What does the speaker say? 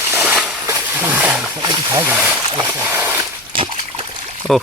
ও।